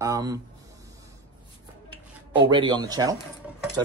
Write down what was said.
already on the channel. So